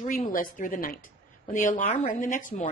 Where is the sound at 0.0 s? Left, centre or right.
Left.